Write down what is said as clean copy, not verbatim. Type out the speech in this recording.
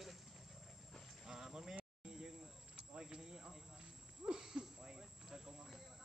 អាមុនមានយើងអុយគីនេះអស់អុយទៅកងអស់។